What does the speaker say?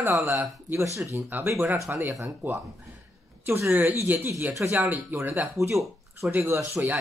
看到了一个视频啊，微博上传的也很广，就是一节地铁车厢里有人在呼救，说这个水啊。